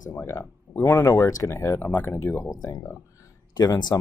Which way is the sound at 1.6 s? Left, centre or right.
Left.